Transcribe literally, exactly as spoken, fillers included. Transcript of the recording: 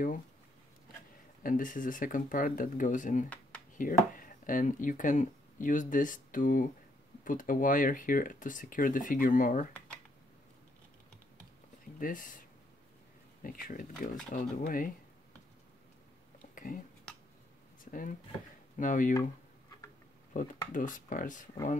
And this is the second part that goes in here, and you can use this to put a wire here to secure the figure more, like this. Make sure it goes all the way. Okay, it's in. Now you put those parts one.